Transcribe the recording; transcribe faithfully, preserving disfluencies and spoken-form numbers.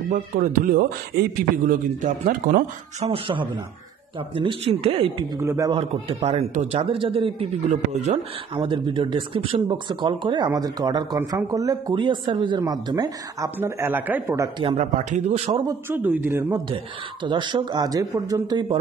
করে ধুলেও এই পিপিগুলো কিন্তু আপনার কোনো সমস্যা হবে না। তো আপনি নিশ্চিন্তে এই পিপিগুলো ব্যবহার করতে পারেন। তো যাদের যাদের এই পিপিগুলো প্রয়োজন, আমাদের ভিডিও ডেসক্রিপশন বক্সে কল করে আমাদেরকে অর্ডার কনফার্ম করলে কুরিয়ার সার্ভিসের মাধ্যমে আপনার এলাকায় প্রোডাক্টটি আমরা পাঠিয়ে দেবো সর্বোচ্চ দুই দিনের মধ্যে। তো দর্শক, আজ এই পর্যন্তই।